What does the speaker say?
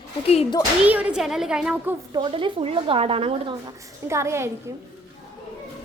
നമുക്ക് ഈ ഒരു ജനൽ കഴിഞ്ഞാൽ നമുക്ക് ടോട്ടലി ഫുള്ള് കാടാണ്. അങ്ങോട്ട് നോക്കാം, നിങ്ങൾക്ക് അറിയായിരിക്കും.